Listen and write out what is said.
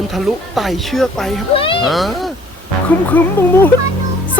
ทะลุไต่เชือกไปครับ คึมคึมตรงนู้น